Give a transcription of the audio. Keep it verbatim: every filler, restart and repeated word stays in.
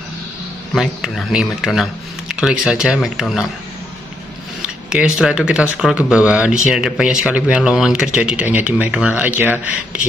McDonald nih, McDonald. Klik saja McDonald. Oke, setelah itu kita scroll ke bawah. Di sini ada banyak sekali pilihan lowongan kerja, tidak hanya di McDonald aja. Di